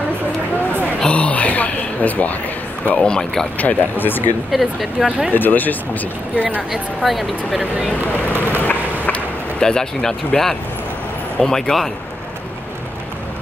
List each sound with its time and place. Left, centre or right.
1.0 s a sound: left
3.0 s speech: centre
3.5 s speech: left
4.5 s speech: centre
5.3 s speech: left
6.3 s speech: right
6.7 s speech: centre
8.6 s a sound: left
9.6 s speech: centre